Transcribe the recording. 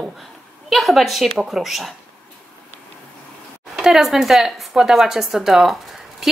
Ja chyba dzisiaj pokruszę. Teraz będę wkładała ciasto do